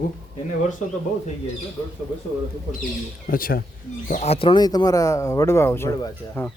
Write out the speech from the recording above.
એને વર્ષો તો બહુ થઈ ગયા છે, 150-200 વર્ષ ઉપર થઈ ગયા. અચ્છા, તો આ ત્રણેય તમારા વડવાઓ છે? વડવા છે. હા.